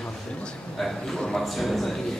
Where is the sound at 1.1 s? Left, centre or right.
Centre.